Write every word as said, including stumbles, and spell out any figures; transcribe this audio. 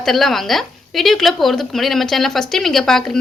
அதெல்லாம் வாங்க. வீடியோக்குள்ளே போகிறதுக்கு முன்னாடி நம்ம சேனலை ஃபஸ்ட் டைம் நீங்கள் பார்க்குறீங்க.